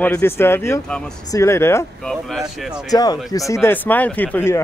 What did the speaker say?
Want to disturb you? Thomas. See you later, yeah? God bless you. Ciao. You see the smile people here.